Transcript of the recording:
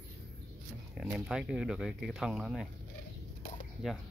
Thì anh em thấy được cái thân nó này. Chưa?